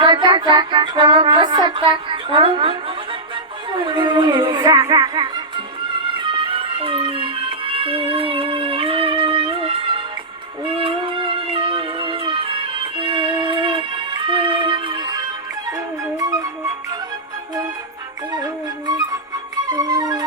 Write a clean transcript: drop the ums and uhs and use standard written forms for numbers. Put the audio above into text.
Pa.